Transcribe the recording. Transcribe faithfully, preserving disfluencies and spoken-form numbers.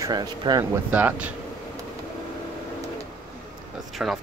Transparent with that. Let's turn off.